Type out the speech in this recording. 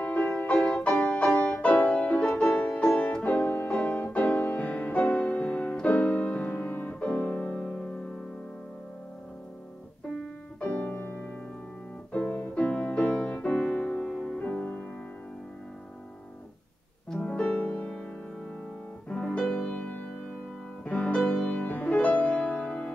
(no speech)